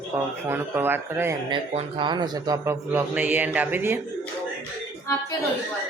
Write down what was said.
Phone ઉપર વાત કરે, એમને ફોન ખાવાનો છે, તો આપણે બ્લોગને એ એન્ડ આપી દઈએ. આપીએ થોડીક વાર.